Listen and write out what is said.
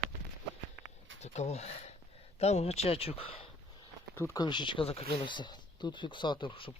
Така. Там гачечок, тут кришечка закрилася, тут фіксатор, щоб.